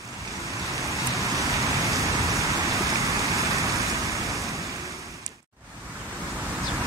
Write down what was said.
(no speech)